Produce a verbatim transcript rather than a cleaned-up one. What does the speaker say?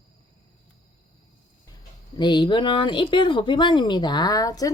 네, 이번은 입변 호피반입니다.